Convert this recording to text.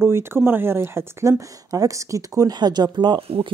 ويدكم راهي رايحة تتلم، عكس كي تكون حاجة plat.